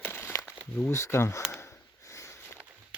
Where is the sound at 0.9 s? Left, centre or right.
Left.